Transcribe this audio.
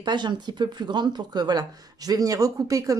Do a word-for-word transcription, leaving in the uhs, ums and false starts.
Pages un petit peu plus grandes pour que, voilà, je vais venir recouper comme